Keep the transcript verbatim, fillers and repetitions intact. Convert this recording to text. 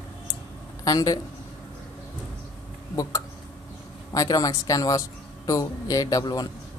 And book Micromax Canvas two eight double one.